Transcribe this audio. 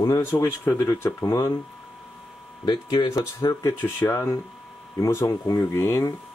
오늘 소개시켜드릴 제품은 넷기어에서 새롭게 출시한 유무선 공유기인